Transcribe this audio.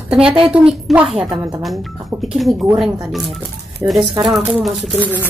Ternyata itu mie kuah ya teman-teman. Aku pikir mie goreng tadinya itu. Ya udah, sekarang aku mau masukin bumbu.